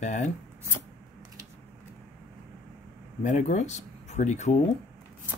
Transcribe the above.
Bad. Metagross, pretty cool.